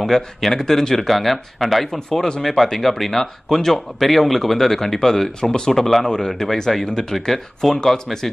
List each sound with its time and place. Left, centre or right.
0.0 s speech: centre
2.4 s speech: centre
6.0 s speech: left
6.9 s speech: left
7.2 s speech: centre